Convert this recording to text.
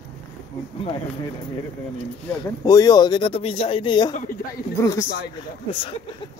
Untung airnya tidak mirip dengan ini. Iya kan? Oh iya, kita terpijak ini ya. Terpijak ini. Bruce. Selesai kita.